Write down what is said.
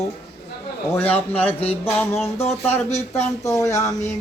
ওই আপনার জিহ্বা মন্দ তার বৃত্তান্ত আমি।